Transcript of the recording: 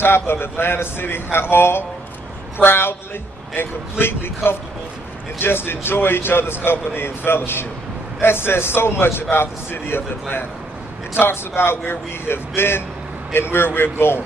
Top of Atlanta City Hall, proudly and completely comfortable, and just enjoy each other's company and fellowship. That says so much about the city of Atlanta. It talks about where we have been and where we're going.